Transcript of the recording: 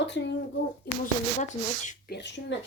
Treningu i możemy zaczynać w pierwszym meczu.